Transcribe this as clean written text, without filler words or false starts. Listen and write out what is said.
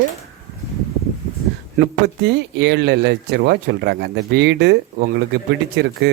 37 லட்ச ரூபா சொல்கிறாங்க. அந்த வீடு உங்களுக்கு பிடிச்சிருக்கு.